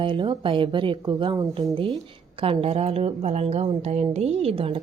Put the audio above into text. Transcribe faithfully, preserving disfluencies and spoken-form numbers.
Fibre ఎక్కువగా ఉంటుంది, కండరాలు బలంగా ఉంటాయండి ఈ దొండకాయ.